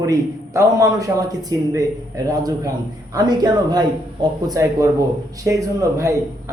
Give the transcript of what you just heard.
করি, তাও মানুষ আমাকে চিনবে রাজু খান। আমি কেন ভাই অপচয় করব? সেই জন্য ভাই।